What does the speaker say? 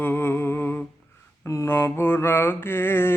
নবরাগে।